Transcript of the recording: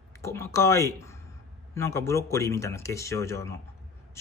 細かい、なんかブロッコリーみたいな結晶状の。